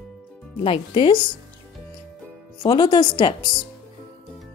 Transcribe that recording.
Like this. Follow the steps.